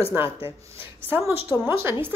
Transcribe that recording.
Znate. Samo što možda niste